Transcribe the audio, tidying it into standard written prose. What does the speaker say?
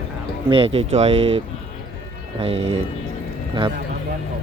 แม่จอยๆ ให้นะครับ